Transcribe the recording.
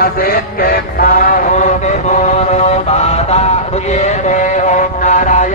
Sit Kim Đa Hô Kê Mô Rô Bà Ta Rô Ye Tê Om.